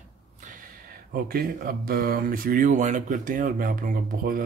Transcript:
Okay, अब हम इस वीडियो को वाइंड अप करते हैं और मैं आप लोगों का बहुत।